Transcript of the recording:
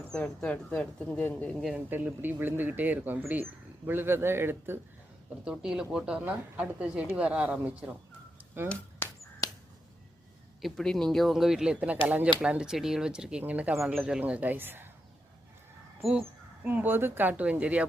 அடுத்து அடுத்து அடுத்து அடுத்து இங்கே இங்கே இங்கே இப்படி விழுந்துக்கிட்டே இருக்கும். இப்படி விழுகிறத எடுத்து ஒரு தொட்டியில் போட்டோன்னா அடுத்த செடி வர ஆரம்பிச்சிரும். இப்படி நீங்கள் உங்கள் வீட்டில் எத்தனை கலாஞ்ச பிளான்ட் செடிகள் வச்சுருக்கீங்கன்னு கமெண்டில் சொல்லுங்கள் கைஸ். பூக்கும்போது காட்டுவேன் சரியா.